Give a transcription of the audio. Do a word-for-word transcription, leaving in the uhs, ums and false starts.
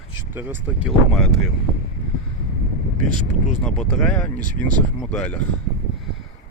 чотириста кілометрів. Більш потужна батарея, ніж в інших моделях.